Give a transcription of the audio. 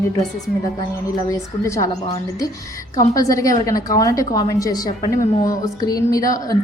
Dresses మీద కానివ్వండి, ఇలా వేసుకుంటే చాలా బాగుండిద్ది. కంపల్సరీగా ఎవరికైనా కావాలంటే కామెంట్ చేసి చెప్పండి. మేము స్క్రీన్ మీద.